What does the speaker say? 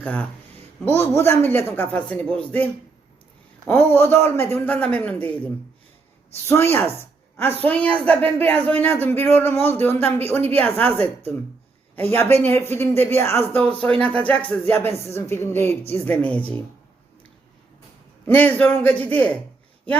Bu da milletin kafasını bozdu. O da olmadı, ondan da memnun değilim. Son yaz. Ha, son yazda ben biraz oynadım, bir rolüm oldu, ondan onu biraz haz ettim. Ya beni her filmde bir az da olsa oynatacaksınız ya ben sizin filmleri hiç izlemeyeceğim. Ne zorun ciddi? Ya.